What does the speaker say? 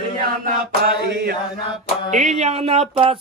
Il n'y en a pas, il n'y en a pas. Il n'y en a pas.